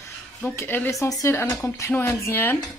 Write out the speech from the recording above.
Donc l'essentiel انكم تطحنوها مزيان.